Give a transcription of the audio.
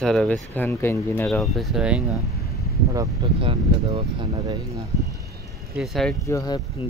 Sir Avesh Khan का engineer office रहेगा, doctor Khan का दवाखाना रहेगा। ये साइड जो है।